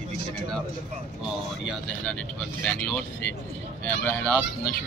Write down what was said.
Canada और या Zahra network Bangalore से बराह रास्त नशर।